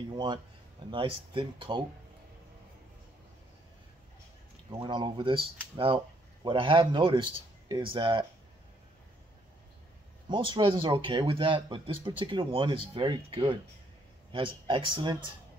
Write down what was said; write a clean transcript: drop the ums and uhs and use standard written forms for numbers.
You want a nice thin coat going all over this. Now, what I have noticed is that most resins are okay with that, but this particular one is very good. It has excellent